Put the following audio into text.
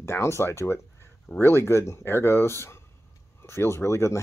Downside to it, really good ergos, feels really good in the